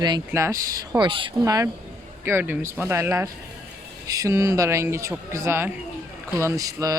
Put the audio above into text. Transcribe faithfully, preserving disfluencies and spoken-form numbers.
Renkler hoş. Bunlar gördüğümüz modeller. Şunun da rengi çok güzel. Kullanışlı.